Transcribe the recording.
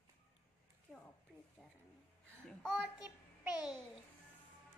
Ya opo carane? Oke, P.